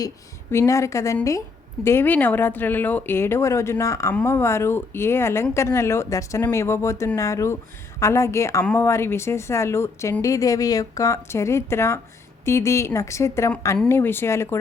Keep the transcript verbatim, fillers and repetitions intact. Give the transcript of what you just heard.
విన్నారు కదండి. దేవీ నవరాత్రులలో ఏడవ రోజున అమ్మవారు ఏ అలంకరణలో దర్శనం ఇవ్వబోతున్నారు, అలాగే అమ్మవారి విశేషాలు, చండీదేవి యొక్క చరిత్ర, తిథి, నక్షత్రం అన్ని విషయాలు కూడా.